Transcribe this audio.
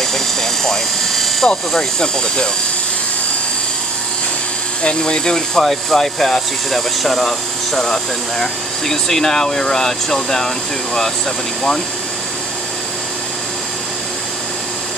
Piping standpoint. It's also very simple to do. And when you do bypass, you should have a shut off in there. So you can see now we're chilled down to 71.